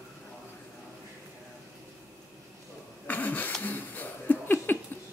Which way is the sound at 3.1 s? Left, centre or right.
Left.